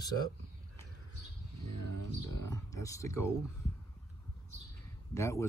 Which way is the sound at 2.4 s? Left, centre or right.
Centre.